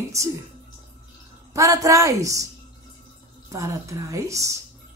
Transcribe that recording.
Para trás. Para trás.